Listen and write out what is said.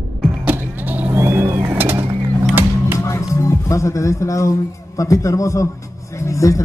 Pásate de este lado, papito hermoso. De este